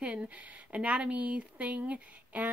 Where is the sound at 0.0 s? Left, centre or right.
Right.